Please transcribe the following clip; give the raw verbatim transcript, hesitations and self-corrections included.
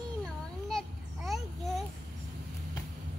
No, not.